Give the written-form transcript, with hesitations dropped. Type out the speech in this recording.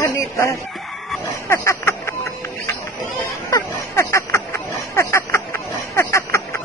Anita.